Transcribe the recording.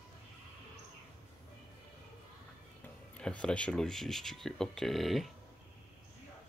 Refresh Logistic, ok.